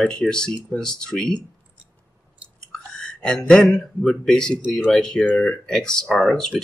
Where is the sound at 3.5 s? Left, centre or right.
Centre.